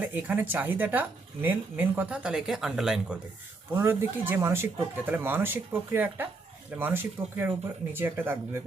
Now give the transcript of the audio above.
এখানে চাহিদাটা মেন কথা, তাহলে একে আন্ডারলাইন করবে। 15-র দিকে যে মানসিক প্রক্রিয়া, তাহলে মানসিক প্রক্রিয়া একটা, তাহলে মানসিক প্রক্রিয়ার উপর নিচে একটা দাগ দেবে।